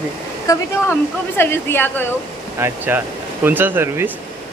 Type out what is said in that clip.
कभी तो हमको भी सर्विस दिया करो. अच्छा, कौन सा सर्विस?